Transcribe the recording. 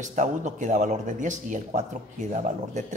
Resta 1 queda valor de 10 y el 4 queda valor de 3.